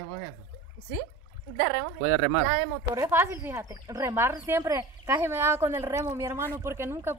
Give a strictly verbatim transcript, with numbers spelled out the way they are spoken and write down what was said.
¿Sí? De remo. ¿Puede remar? La de motor es fácil, fíjate. Remar siempre, casi me daba con el remo mi hermano porque nunca